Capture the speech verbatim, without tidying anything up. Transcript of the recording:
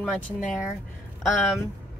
Much in there. Um,